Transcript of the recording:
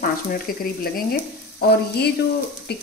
5 minute के करीब लगेंगे। और ये जो